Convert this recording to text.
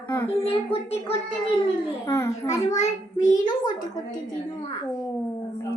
ഇങ്ങനെ കൊത്തി കൊത്തി തിന്നില്ലേ, അതുപോലെ മീനും കൊത്തി കൊത്തി തിന്നുവാ. ഓ.